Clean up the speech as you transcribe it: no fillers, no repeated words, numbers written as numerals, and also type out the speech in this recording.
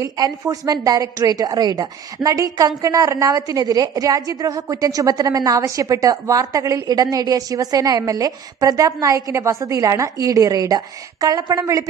Enforcement directorate raid. നടി കങ്കണ റണാവത്തിനെതിരെ രാജ്യദ്രോഹ കുറ്റം ചുമത്തണമെന്നാവശ്യപ്പെട്ട് വാർത്തകളിൽ ഇടം നേടിയ Shiv Sena MLA Pratap നായിക്കിന്റെ വസതിയിലാണ് ED raid. കള്ളപ്പണം വെളുപ്പിക്കൽ.